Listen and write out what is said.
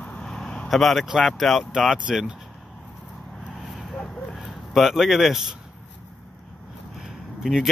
How about a clapped out Datsun? But look at this. Can you